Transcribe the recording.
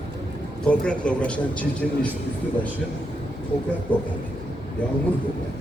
Toprakla uğraşan çiftçinin üstü başı toprak kokar, yağmur kokar.